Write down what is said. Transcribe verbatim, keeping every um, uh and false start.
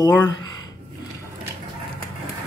Four.